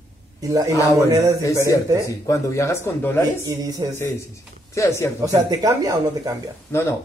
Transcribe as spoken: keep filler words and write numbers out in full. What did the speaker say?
Y la, y la Ah, bueno, moneda es diferente. Es cierto, sí. Cuando viajas con dólares. Y, y dices, Sí, sí, sí. Sí, es cierto. sí. O sea, ¿te cambia o no te cambia? No, no.